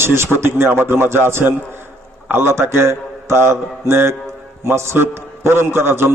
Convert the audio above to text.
শেষ প্রতীক নিয়ে আমাদের মাঝে আছেন। আল্লাহ তাকে তার নেক মাকসুদ পূরণ করার জন্য।